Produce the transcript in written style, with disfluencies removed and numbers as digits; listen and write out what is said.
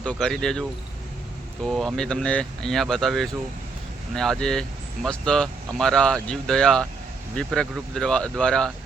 તો કરી દેજો. તો અમે તમને અહીંયા બતાવીશું. અને આજે મસ્ત અમારા જીવદયા વિપ્ર ગ્રુપ દ્વારા.